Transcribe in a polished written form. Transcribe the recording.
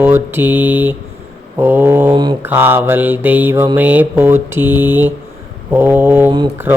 போற்றி. ஓம் காவல் தெய்வமே போற்றி. ஓம்.